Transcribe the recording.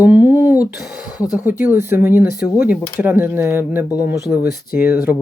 Тому от захотілося мені на сьогодні, бо вчора не було можливості зробити.